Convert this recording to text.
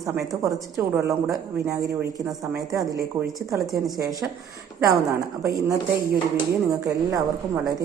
സമയത്ത് കുറച്ച് ചൂടുവെള്ളം കൂടെ വിനാഗിരി ഒഴിക്കുന്ന സമയത്ത് അതിലേക്ക് ഒഴിച്ച് തിളച്ചതിന് ശേഷം ഇടാവുന്നതാണ്. അപ്പോൾ ഇന്നത്തെ ഈ ഒരു വീഡിയോ നിങ്ങൾക്ക് എല്ലാവർക്കും വളരെ